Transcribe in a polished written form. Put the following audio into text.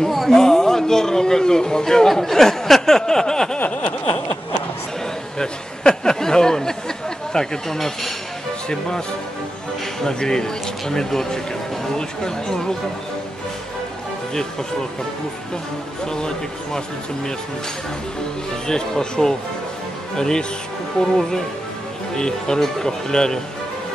Дорого, дорого. Довольно. Так, это у нас сибас на гриле с помидорчиками, булочка с кунжутом. Здесь пошла капуста, салатик с маслицем местным. Здесь пошел рис с кукурузой и рыбка в кляре.